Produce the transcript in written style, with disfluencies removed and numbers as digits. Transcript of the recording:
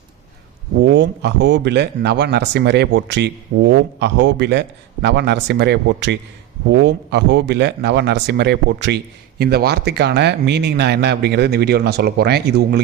ஓம் அகோபில நவ நரசிம்மரே போற்றி. ஓம் அகோபில நவ நரசிம்மரே போற்றி. ஓம் அகோபில நவ நரசிம்மரே போற்றி. இந்த வார்த்தைக்கான மீனிங் நான் என்ன அப்படிங்கிறது இந்த வீடியோவில் நான் சொல்ல போகிறேன். இது உங்களுக்கு